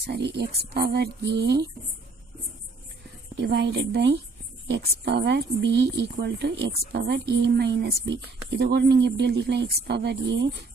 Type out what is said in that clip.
Sorry, x power a divided by x power b equal to x power a minus b. இது கூட நீங்கள் எப்படி எழுதிக்கலாம்? X power a.